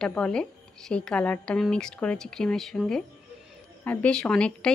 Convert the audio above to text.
বলে, সেই কালারটা আমি মিক্সড করেছি ক্রিমের সঙ্গে। আর বেশ অনেকটাই।